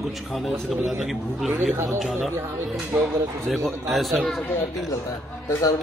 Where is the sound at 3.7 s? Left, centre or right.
Centre.